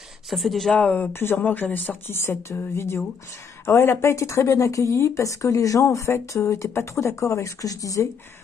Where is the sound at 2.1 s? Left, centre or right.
Left.